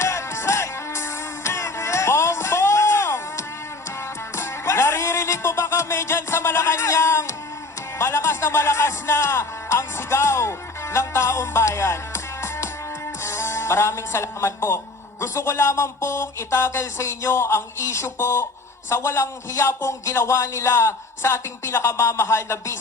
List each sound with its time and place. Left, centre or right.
0.0 s music: left
6.7 s a sound: left
7.9 s music: left
13.2 s speech: left